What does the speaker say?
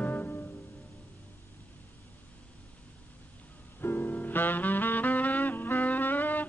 (no speech)